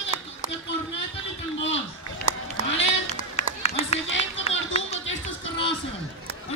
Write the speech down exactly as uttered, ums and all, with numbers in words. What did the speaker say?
De, de corneta ni tambors. Vale? A la gent que mos du amb aquestes carrosses.